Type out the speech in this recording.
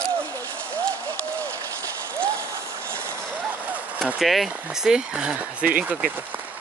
Ok, así, así bien coqueto.